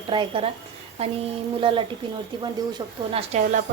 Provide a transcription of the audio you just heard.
Try करा आणि मुलाला टिफिनवरती पण देऊ शकतो, नाश्त्याला पण.